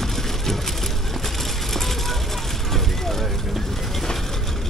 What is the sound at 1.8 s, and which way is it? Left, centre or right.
Vehicle, centre.